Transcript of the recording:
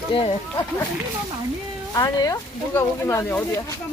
예. 아니에요? 아니에요? 누가 오기만 해 어디야?